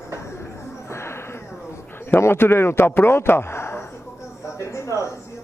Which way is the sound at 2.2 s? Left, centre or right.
Left.